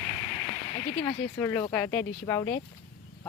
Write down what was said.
किती मासे सोडलो का त्या दिवशी बावड्यात?